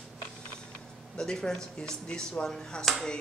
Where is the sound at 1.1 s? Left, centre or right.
Centre.